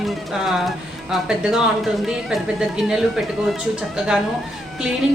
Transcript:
పెద్దగా ఉంటుంది, పెద్ద పెద్ద గిన్నెలు పెట్టుకోవచ్చు చక్కగాను. క్లీనింగ్.